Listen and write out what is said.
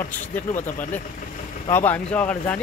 Church देख्नुभयो तपाईँहरूले। र अब हामी चाहिँ अगाडि जाने।